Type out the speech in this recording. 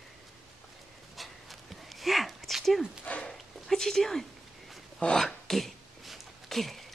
Yeah, what you doing? What you doing? Oh, get it. Get it.